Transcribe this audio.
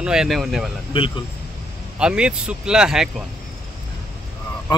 एने होने वाला। बिल्कुल। अमित शुक्ला है कौन?